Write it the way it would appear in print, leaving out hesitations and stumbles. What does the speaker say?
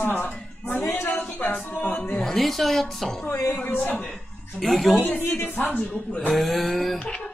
マネージャーとかやってたんで。マネージャーやってたの？と営業。営業？インディーです。へえ。